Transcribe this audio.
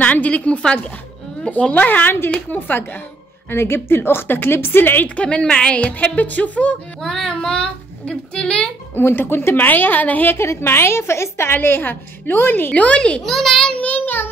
عندي ليك مفاجأة، والله عندي ليك مفاجأة. أنا جبت لاختك لبس العيد كمان معايا، تحب تشوفه؟ وأنا يا ماما جبت لي. وانت كنت معايا، أنا هي كانت معايا فقست عليها. لولي لولي. نون عين ميم يا.